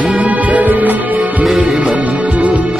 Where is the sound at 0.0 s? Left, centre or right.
Right.